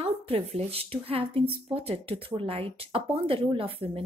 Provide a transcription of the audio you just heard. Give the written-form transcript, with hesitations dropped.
Proud privilege to have been spotted to throw light upon the role of women.